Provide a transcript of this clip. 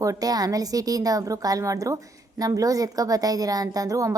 ಕೊಟ್ಟೆ. ಆಮೇಲೆ ಸಿಟಿಯಿಂದ ಒಬ್ಬರು ಕಾಲ್ ಮಾಡಿದ್ರು, ನಮ್ಮ ಬ್ಲೌಸ್ ಎತ್ಕೊ ಬರ್ತಾಯಿದ್ದೀರಾ ಅಂತಂದರು.